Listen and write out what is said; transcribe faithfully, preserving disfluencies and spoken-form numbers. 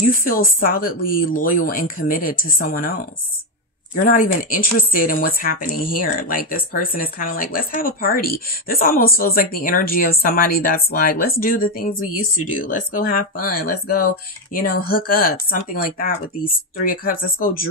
You feel solidly loyal and committed to someone else. You're not even interested in what's happening here. Like, this person is kind of like, let's have a party. This almost feels like the energy of somebody that's like, let's do the things we used to do. Let's go have fun. Let's go, you know, hook up, something like that with these Three of Cups. Let's go